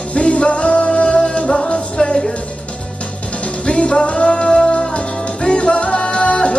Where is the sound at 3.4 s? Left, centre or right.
Left.